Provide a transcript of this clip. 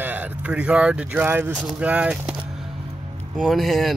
It's pretty hard to drive this little guy one hand.